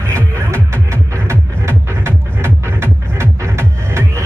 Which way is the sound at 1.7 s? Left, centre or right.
Right.